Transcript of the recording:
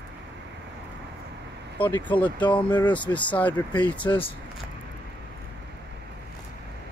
Body coloured door mirrors with side repeaters.